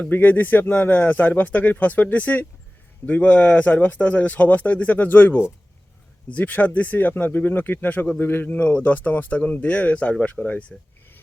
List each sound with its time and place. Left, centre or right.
0.1 s speech: left